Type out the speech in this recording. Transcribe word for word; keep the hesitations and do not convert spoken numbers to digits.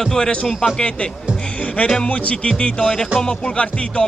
Tú eres un paquete, eres muy chiquitito, eres como Pulgarcito.